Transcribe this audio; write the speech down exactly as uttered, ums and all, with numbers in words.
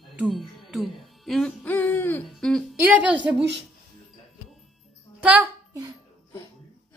Tout, tout. Mm, mm, mm. Il a perdu sa bouche. Pas.